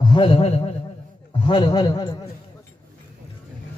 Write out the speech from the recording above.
Hello hello hello.